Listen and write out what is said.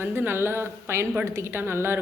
வந்து நல்லா பயன்படுத்திக்கிட்டால் நல்லா.